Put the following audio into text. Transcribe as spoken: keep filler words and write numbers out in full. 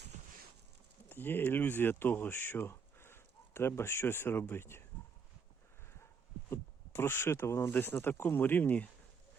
Є ілюзія того, що треба щось робити. От прошито воно десь на такому рівні.